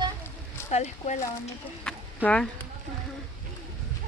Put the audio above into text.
A la escuela vamos. Ah.